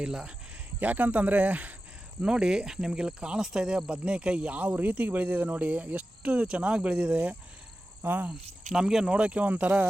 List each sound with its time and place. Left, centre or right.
0.0 s speech: centre
0.8 s speech: right
2.2 s speech: centre
8.0 s cricket: right
8.3 s speech: centre
9.1 s speech: right